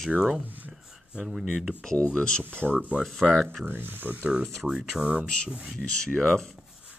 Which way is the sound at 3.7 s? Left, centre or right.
Right.